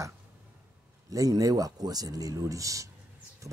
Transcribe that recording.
Lẹ́yìn náà, ẹ wá kó ọṣẹ lé lórí.